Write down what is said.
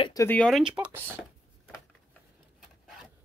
To the orange box.